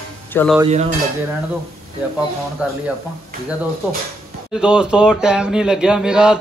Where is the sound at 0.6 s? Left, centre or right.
Right.